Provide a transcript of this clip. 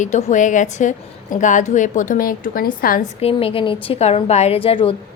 এই তো হয়ে গেছে। গা ধুয়ে প্রথমে একটুখানি সানস্ক্রিন মেখে নিচ্ছি, কারণ বাইরে যা রোদ।